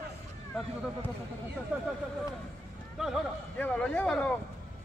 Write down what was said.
Llévalo, llévalo.